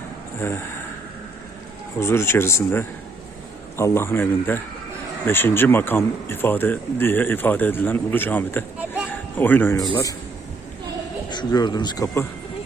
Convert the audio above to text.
Huzur içerisinde Allah'ın evinde 5. makam ifade diye ifade edilen Ulu Cami'de oyun oynuyorlar. Şu gördüğünüz kapı.